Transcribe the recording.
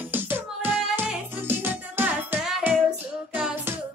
Semua सुखी होत बास है सुका।